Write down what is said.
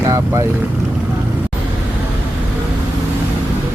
Tinapay.